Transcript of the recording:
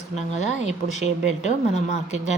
కదా, ఇప్పుడు shape belt మనం మార్కింగ్.